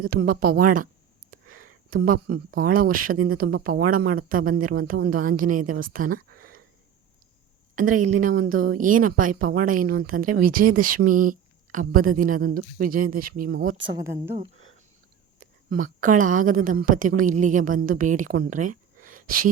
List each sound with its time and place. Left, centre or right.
0.0 s speech: right
7.8 s speech: right
13.8 s speech: centre
15.4 s a woman's voice: right